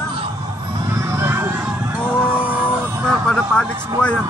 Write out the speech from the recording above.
Oh, pada panik semua ya.